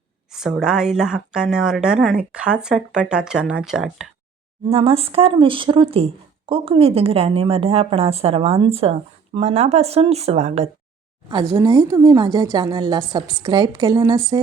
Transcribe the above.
सोडा आईला हक्काने ऑर्डर आणि खा चटपटा चना चाट. नमस्कार, मी श्रुती, कुक विथ ग्रॅनीमध्ये आपणा सर्वांचं मनापासून स्वागत. अजूनही तुम्ही माझ्या चॅनलला सबस्क्राईब केलं नसेल.